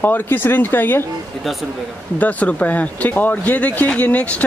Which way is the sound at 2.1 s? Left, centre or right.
Centre.